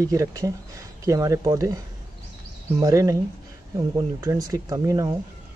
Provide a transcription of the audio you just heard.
की रखें कि हमारे पौधे मरे नहीं, उनको न्यूट्रिएंट्स की कमी ना हो।